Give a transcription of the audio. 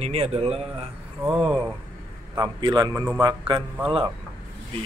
Ini adalah tampilan menu makan malam di